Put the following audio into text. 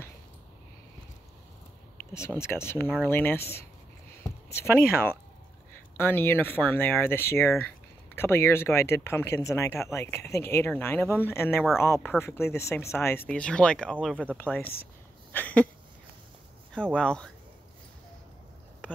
This one's got some gnarliness. It's funny how ununiform they are this year. A couple years ago I did pumpkins and I got like, I think 8 or 9 of them, and they were all perfectly the same size. These are like all over the place. Oh well.